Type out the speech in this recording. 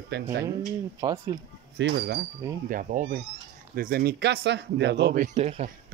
70 años. Fácil. Sí, ¿verdad? Sí. De adobe. Desde mi casa de adobe. Teja.